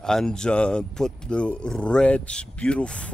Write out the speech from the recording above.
And put the red, beautiful.